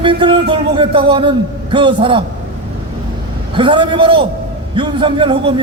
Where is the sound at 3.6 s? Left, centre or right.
Centre.